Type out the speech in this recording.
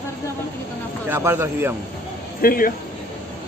Και να πάρω τα αρχίδια μου. Τέλεια.